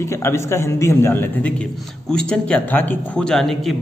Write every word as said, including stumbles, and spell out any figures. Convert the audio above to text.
ठीक है, अब इसका हिंदी हम जान लेते हैं। देखिए क्वेश्चन क्या था कि खो जाने के।